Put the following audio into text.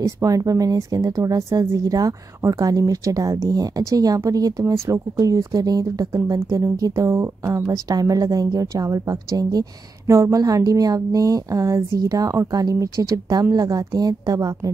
इस पॉइंट पर मैंने इसके अंदर थोड़ा सा ज़ीरा और काली मिर्चें डाल दी हैं। अच्छा, यहाँ पर ये तो मैं slow cooker use कर रही हूँ, तो ढक्कन बंद करूँगी तो बस टाइमर लगाएंगे और चावल पक जाएंगे। नॉर्मल हांडी में आपने ज़ीरा और काली मिर्चें जब दम लगाते हैं तब आपने।